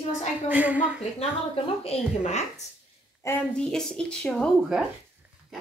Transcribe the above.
Die was eigenlijk wel heel makkelijk. Nou had ik er nog één gemaakt. Die is ietsje hoger.